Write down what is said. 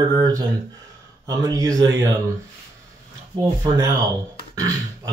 And I'm going to use a, well, for now, I'm